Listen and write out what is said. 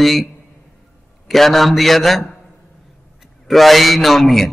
क्या नाम दिया था? ट्राइनोमियल।